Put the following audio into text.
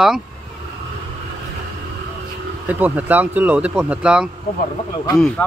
Hei pawh hnatlang chul lo te pawh hnatlang. Cover vak lo kha.